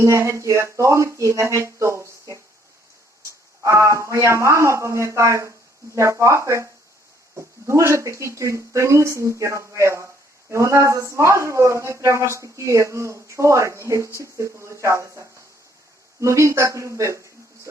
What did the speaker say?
Не геть тонкі, і не геть товсті. А моя мама, пам'ятаю, для папи дуже такі тонюсінькі робила. І вона засмажувала, вони прямо аж такі, ну, чорні, як чіпси получалися. Ну, він так любив.